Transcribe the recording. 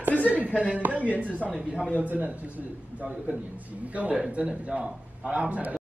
只是你可能你跟原子少年比，他们又真的就是你知道又更年轻，你跟我比真的比较好啦，不想聊。